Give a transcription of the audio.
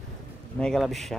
Mega love shout.